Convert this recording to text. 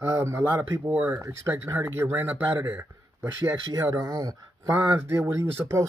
A lot of people were expecting her to get ran up out of there, but she actually held her own. Fonz did what he was supposed